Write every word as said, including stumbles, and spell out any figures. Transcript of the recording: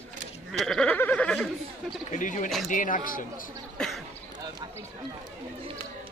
Can you do an Indian accent?